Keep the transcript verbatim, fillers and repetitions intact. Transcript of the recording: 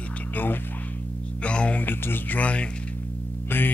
Hit the door. Go on, get this drink. Lean.